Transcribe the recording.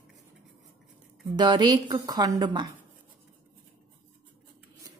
દરેક ખંડમાં.